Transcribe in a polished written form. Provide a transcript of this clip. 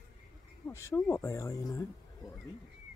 Not sure what they are, you know. What are these?